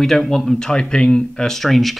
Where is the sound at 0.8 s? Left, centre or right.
Left.